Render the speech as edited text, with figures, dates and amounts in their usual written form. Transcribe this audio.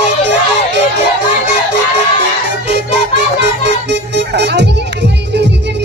ଆଉ ଟିକେ ଆମର ଏଇ ଯୋଉ ଡିଜେ।